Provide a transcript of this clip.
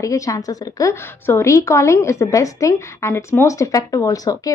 Chances இருக்குது. So recalling is the best thing and it's most effective also. Okay.